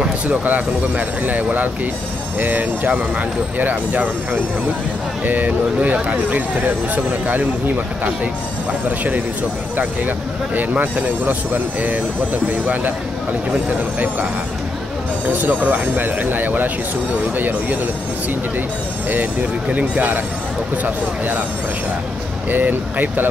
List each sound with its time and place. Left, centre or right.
0.3 s speech: right
9.8 s speech: right
15.2 s speech: right
19.7 s speech: right
22.5 s speech: right